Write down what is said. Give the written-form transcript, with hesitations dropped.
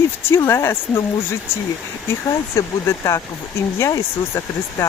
І в тілесному житті. І хай це буде так в ім'я Ісуса Христа.